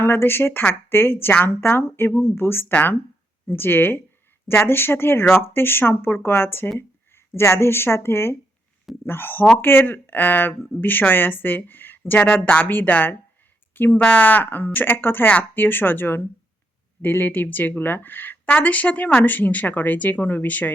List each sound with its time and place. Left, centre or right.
0.0 s speech: left